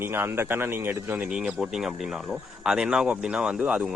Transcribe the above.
நீங்கள் அந்த கண்ணை நீங்கள் எடுத்துகிட்டு வந்து நீங்கள் போட்டிங்க அப்படின்னாலும் அது என்ன ஆகும் அப்படின்னா வந்து அது உங்கள்